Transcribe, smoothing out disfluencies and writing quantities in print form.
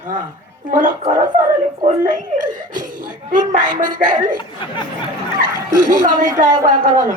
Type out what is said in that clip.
मला खरंच आलं कोण नाही. तू माय मध्ये काय? तू का म्हणे काय करा ना.